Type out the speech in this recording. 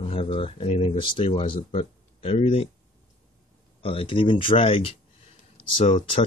I don't have anything to stabilize it, but everything, I can even drag. So touch.